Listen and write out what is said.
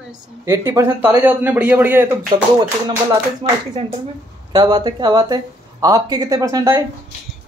80%। ताले जाओ, इतने बढ़िया बढ़िया है तो सब लोग अच्छे से नंबर लाते हैं smart study centre में। क्या बात है, क्या बात है। आपके कितने परसेंट आए?